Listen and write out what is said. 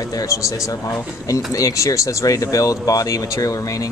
Right there, it should say start model. And make sure it says ready to build, body, material remaining.